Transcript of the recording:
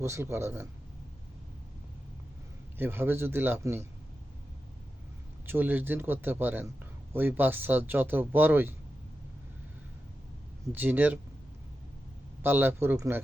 গোসল করাবেন। এভাবে যদি আপনি 40 দিন করতে পারেন, ওই বাচ্চা যত বড়ই জিনের পাল্লায় পড়ুক না।